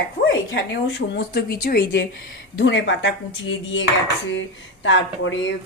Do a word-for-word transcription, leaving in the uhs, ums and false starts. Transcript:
দেখো এখানেও সমস্ত কিছু, এই যে ধনে পাতা কুচিয়ে দিয়ে গেছে, তারপরে।